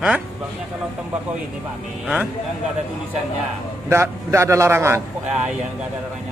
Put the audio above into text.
Hah? Sebabnya kalau tembakau ini Pak Min, kan nggak ada tulisannya. Nggak ada larangan. Oh, ya, nggak ada larangannya.